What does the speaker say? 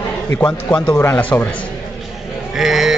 ¿Y cuánto duran las obras?